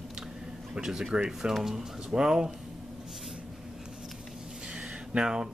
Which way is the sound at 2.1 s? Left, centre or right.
Centre.